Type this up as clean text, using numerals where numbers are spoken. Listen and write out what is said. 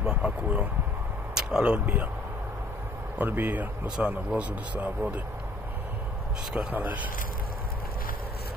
Hakują. Ale odbija. Odbija. Dostała nawozu, dostała wody. Wszystko jak należy.